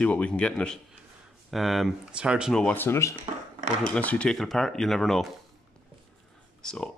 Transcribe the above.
See what we can get in it. It's hard to know what's in it, but unless you take it apart, you'll never know. So.